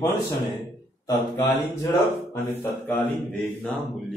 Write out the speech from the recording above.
પણ ક્ષણે તત્કાલીન ઝડપ અને તત્કાલીન વેગના મૂલ્ય.